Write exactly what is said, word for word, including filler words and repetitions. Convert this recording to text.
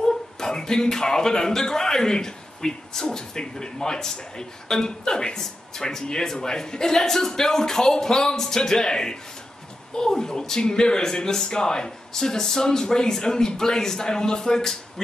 Or pumping carbon underground. We sort of think that it might stay, and though it's twenty years away, it lets us build coal plants today. Or launching mirrors in the sky, so the sun's rays only blaze down on the folks we